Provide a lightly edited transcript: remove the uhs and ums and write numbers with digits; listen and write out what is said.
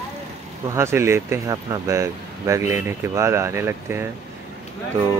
वहाँ से लेते हैं अपना बैग। बैग लेने के बाद आने लगते हैं। तो।